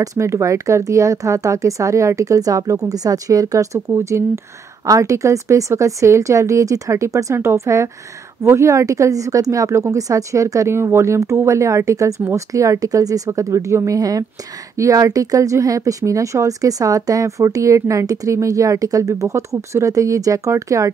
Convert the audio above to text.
में डिवाइड कर दिया था ताकि सारे आर्टिकल्स आप लोगों के साथ शेयर कर सकूँ। जिन आर्टिकल्स पे इस वक्त सेल चल रही है जी, 30% ऑफ है, वही आर्टिकल्स इस वक्त मैं आप लोगों के साथ शेयर कर रही हूँ। वॉल्यूम 2 वाले articles, mostly articles इस वक्त वीडियो में हैं। ये आर्टिकल जो है पश्मीना शॉल्स के साथ हैं, 4893 में। ये आर्टिकल भी बहुत खूबसूरत है। ये जैकॉट के।